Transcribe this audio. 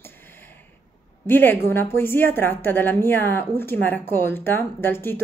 Vi leggo una poesia tratta dalla mia ultima raccolta dal titolo.